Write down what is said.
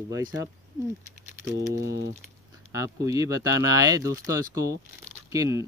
भाई साहब, तो आपको ये बताना है दोस्तों इसको कि।